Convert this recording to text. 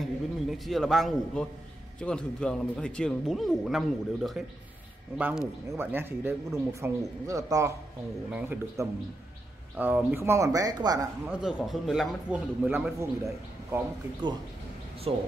Thì bên mình đang chia là 3 ngủ thôi, chứ còn thường thường là mình có thể chia được 4 ngủ, 5 ngủ đều được hết. 3 ngủ nhé các bạn nhé. Thì đây cũng được một phòng ngủ rất là to. Phòng ngủ này cũng phải được tầm mình không mang bản vẽ các bạn ạ, nó rơi khoảng hơn 15 mét vuông, được 15 mét vuông gì đấy. Có một cái cửa sổ.